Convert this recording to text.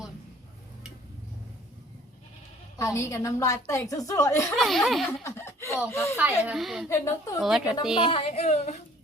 ทางนี้กันน้ำลายแตกสวย อ่องกับไข่ค่ะ ๆเห็นน้องตูนกินกับน้ำลายเออ